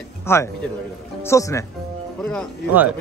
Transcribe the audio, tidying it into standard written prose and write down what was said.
はい。見てるだけだから。そうっすね。これがはい。